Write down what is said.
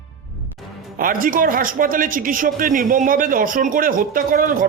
আরজিকর হাসপাতালে চিকিৎসককে নির্মমভাবে ধর্ষণ করে হত্যা করার।